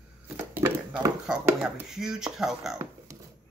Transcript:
Getting all the cocoa. We have a huge cocoa.